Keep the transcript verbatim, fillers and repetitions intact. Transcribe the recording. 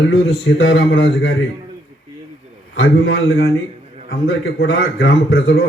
అల్లూరి సీతారామరాజు గారి అభిమానులు కానీ అందరికీ కూడా గ్రామ ప్రజలు.